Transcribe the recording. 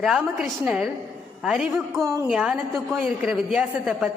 ராமகிருஷ்ணர் அறிவுக்கும் ஞானத்துக்கும் இருக்கிற வித்தியாசத்தை பத்தி.